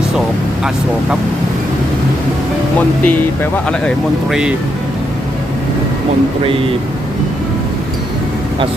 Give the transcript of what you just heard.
โศกอโศกครับ มนตรีแปลว่าอะไรเอ่ยมนตรี มนตรี อโศ